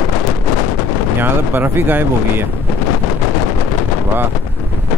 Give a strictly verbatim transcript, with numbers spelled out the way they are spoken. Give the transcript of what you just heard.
यहाँ तो बर्फ़ ही गायब हो गई है, वाह।